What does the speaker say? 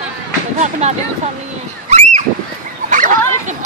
They talking about doing something to you.